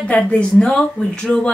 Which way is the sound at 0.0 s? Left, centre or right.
Centre.